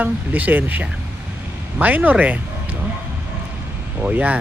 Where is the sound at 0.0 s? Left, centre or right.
Right.